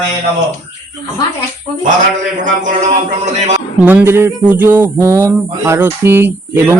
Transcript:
নমঃ। প্রণাম করো নমঃ ব্রহ্মদেব। মন্দিরের পুজো, হোম, আরতি এবং